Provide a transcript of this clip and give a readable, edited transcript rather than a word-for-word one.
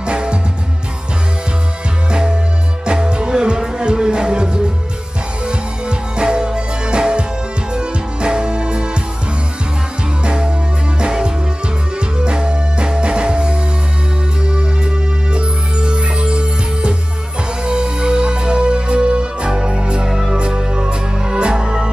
Iya, bareng Erlina Music.